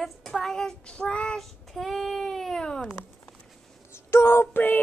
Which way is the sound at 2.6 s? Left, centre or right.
Centre.